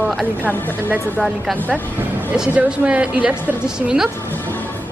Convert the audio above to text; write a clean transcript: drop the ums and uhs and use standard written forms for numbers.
Alicante, lecę do Alicante. Siedziałyśmy ile? 40 minut?